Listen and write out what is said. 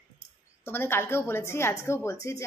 তোমাদের কালকেও বলেছি, আজকেও বলছি যে।